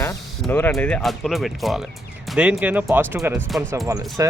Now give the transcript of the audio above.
నోరు అనేది అదుపులో పెట్టుకోవాలి. దేనికైనా పాజిటివ్గా రెస్పాన్స్ అవ్వాలి. సార్.